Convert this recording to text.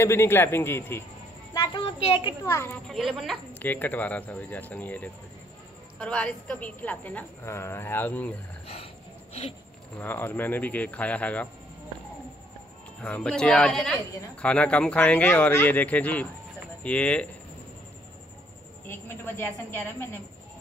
भी नहीं क्लैपिंग की थी। मैं तो वो केक कटवा रहा था। ये ले मुन्ना। केक कटवा रहा था भाई जैसन, ये देखो जी। और वारिस को भी खिलाते ना। हाँ, और मैंने भी केक खाया हैगा। हाँ, बच्चे आज खाना कम खाएंगे। और ये देखें जी, ये एक मिनट, वो जैसन कह रहा है मैंने।